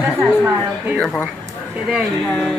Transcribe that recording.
That's not smile, Hey, Grandpa. Okay, there you go.